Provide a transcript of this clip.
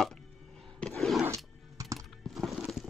Up.